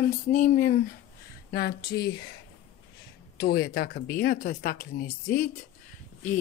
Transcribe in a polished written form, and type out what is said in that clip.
Snimim, znači, tu je ta kabina, to je stakleni zid. I